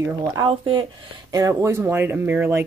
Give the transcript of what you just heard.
Your whole outfit. And I've always wanted a mirror like